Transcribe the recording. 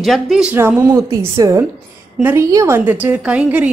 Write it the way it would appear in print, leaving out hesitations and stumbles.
Jagadish Ramamurthy sir நிறைய வந்துட்டு கைங்கரிய.